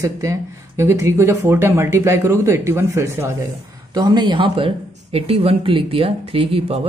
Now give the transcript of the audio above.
सकते हैं, क्योंकि 3 को जब 4 टाइम मल्टीप्लाई करोगे तो 81 फिर से आ जाएगा। तो हमने यहाँ पर 81 लिख दिया 3 की पावर।